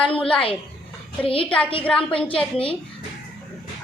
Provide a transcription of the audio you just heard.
लहान मुलं आहेत, तर ही टाकी ग्रामपंचायतनी.